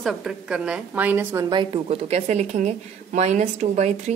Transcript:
Subtract करना है -1/2 को, तो कैसे लिखेंगे, -2/3।